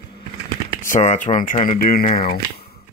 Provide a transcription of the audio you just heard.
So that's what I'm trying to do now.